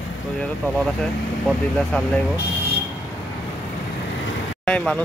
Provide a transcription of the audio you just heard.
তো যিহেতু তলত আছে, ওপৰত দি দিলে চাল লাগিব। মানুহ।